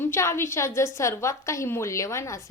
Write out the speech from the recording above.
तुमच्या आयुष्यात जर सर्वात काही मौल्यवान असेल.